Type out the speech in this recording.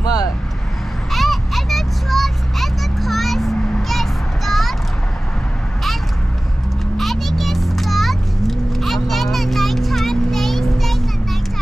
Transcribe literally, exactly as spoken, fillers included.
What? And, and the trucks and the cars get stuck, and and they get stuck, and then Uh-huh. the nighttime they stay in the nighttime.